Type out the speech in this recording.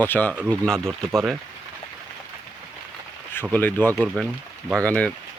পচা রোগ না ধরতে পারে। সকলেই দোয়া করবেন। বাগানের।